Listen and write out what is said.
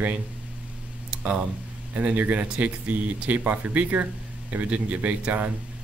Drain. And then you're going to take the tape off your beaker if it didn't get baked on.